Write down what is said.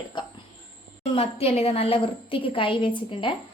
എടുക്കാം. മത്തിയല്ല ഇത് നല്ല വൃത്തിക്ക് കൈ വെച്ചിട്ടുണ്ട്.